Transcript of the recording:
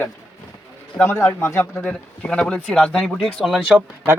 আমাদের আর মাঝে আপনাদের ঠিকানা বলেছি, রাজধানী boutiques online shop, Dhaka.